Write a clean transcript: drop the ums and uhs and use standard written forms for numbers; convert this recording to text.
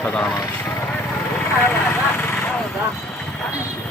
সাধারণ মানুষ।